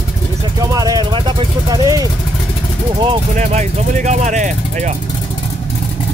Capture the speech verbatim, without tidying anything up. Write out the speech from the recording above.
Esse aqui é o Maré, não vai dar pra escutar nem o ronco, né? Mas vamos ligar o Maré. Aí, ó.